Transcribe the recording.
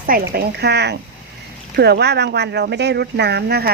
ใส่ลงไปข้างๆ เผื่อว่าบางวันเราไม่ได้รดน้ำนะคะ